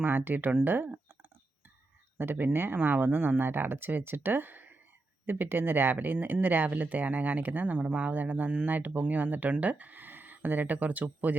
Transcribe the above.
മാറ്റിയിട്ടുണ്ട്. എന്നിട്ട് പിന്നെ മാവൊന്ന് നന്നായിട്ട് അടച്ച് വെച്ചിട്ട് ഇത് പിറ്റേന്ന് രാവിലെ, ഇന്ന് രാവിലത്തെയാണ് കാണിക്കുന്നത്. നമ്മുടെ മാവ് തന്നെ നന്നായിട്ട് പൊങ്ങി വന്നിട്ടുണ്ട്. അതിലിട്ട് കുറച്ച് ഉപ്പ്.